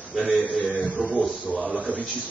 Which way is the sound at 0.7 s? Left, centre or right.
Right.